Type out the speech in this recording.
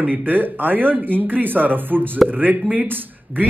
பண்ணிட்டு iron increase ஆகிற foods, red meats, green.